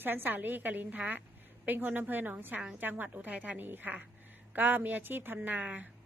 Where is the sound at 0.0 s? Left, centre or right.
Right.